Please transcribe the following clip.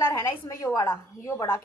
है ना इसमें, यो वाला, यो बड़ा।